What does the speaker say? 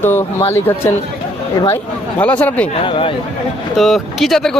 তো মালিক হচ্ছেন এ ভাই, ভালো আছেন আপনি? হ্যাঁ ভাই। তো কি জাতের গরু?